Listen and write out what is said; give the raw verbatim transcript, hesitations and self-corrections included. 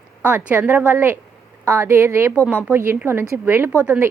ఆ చంద్ర వల్లే. అదే రేపో మాపో ఇంట్లో నుంచి వెళ్ళిపోతుంది.